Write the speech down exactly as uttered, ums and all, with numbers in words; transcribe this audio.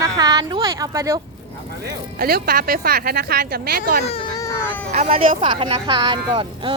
นาคารด้วยเอาไปเร็ว เอาเร็วปาไปฝากธนาคารกับแม่ก่อน เอามาเร็วฝากธนาคารก่อนเออ